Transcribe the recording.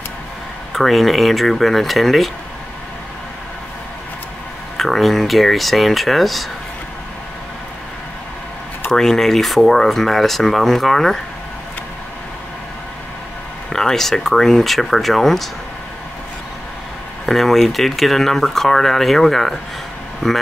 Green Andrew Benintendi. Green Gary Sanchez. Green 84 of Madison Bumgarner. Nice, a green Chipper Jones. And then we did get a number card out of here. We got